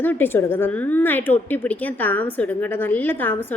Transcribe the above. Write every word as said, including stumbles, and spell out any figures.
ഒട്ടിച്ചു കൊടുക്കുക. നന്നായിട്ട് ഒട്ടി പിടിക്കാൻ താമസം ഇടും കേട്ടോ, നല്ല താമസം.